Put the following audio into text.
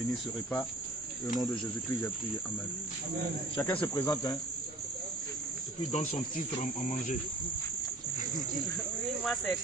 Bénis ce repas. Au nom de Jésus-Christ, j'ai prié. Amen. Amen. Chacun se présente, hein. Et puis donne son titre en manger. Oui, moi c'est